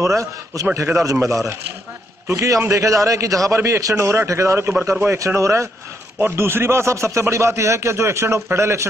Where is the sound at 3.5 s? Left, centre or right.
Right.